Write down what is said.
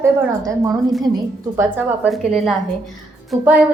बनवत आहे म्हणून इथे मी तुपाचा वापर केलेला आहे. तुपाऐवजी.